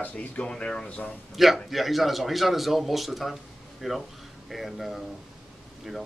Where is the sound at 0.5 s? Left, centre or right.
Centre.